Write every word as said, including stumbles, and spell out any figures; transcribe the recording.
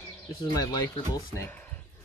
This is my lifer bull snake.